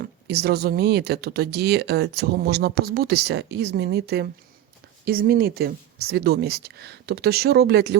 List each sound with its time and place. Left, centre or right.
0.0 s speech: right